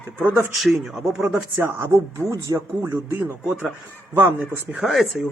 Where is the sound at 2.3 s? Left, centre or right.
Right.